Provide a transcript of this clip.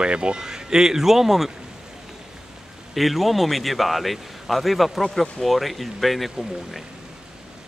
E l'uomo medievale aveva proprio a cuore il bene comune.